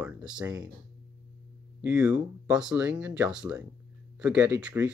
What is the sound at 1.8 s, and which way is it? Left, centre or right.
Speech, centre.